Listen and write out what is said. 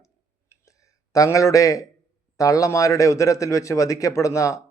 തങ്ങളുടെ തള്ളമാരുടെ ഉദരത്തിൽ വെച്ച് വധിക്കപ്പെടുന്ന